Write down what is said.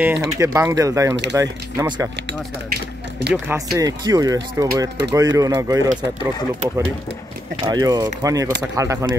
MK बाङदेल दाइ हुनुहुन्छ। दाइ नमस्कार। नमस्कार। यो खास चाहिँ के हो यो यस्तो अब यत्रो गहिरो न गहिरो छ, यत्रो ठुलो पोखरी यो खनिएको छ, खाल्टा खनिएको।